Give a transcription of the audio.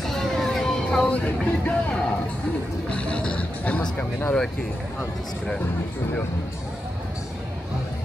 Hemos caminado aquí antes, creo, Julio.